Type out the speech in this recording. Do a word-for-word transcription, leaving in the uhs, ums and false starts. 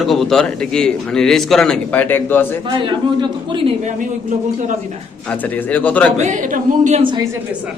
কবুতর, এটা কি মানে রেস করা নাকি? পায়ে ট্যাগ দেওয়া আছে। ভাই, আমি ওইটা তো করি নাই ভাই, আমি ওইগুলো বলতে রাজি না। আচ্ছা ঠিক আছে, এটা কত রাখবেন? তবে এটা মুন্ডিয়ান সাইজের রেসার।